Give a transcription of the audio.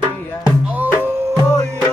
Oh.